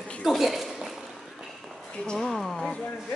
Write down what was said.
Go get it. Oh.